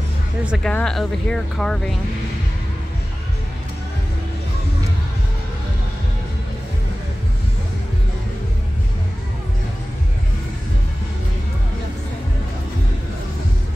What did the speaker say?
There's a guy over here carving.